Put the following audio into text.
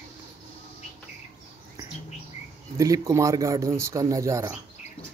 Dilip Kumar gardens का नज़ारा।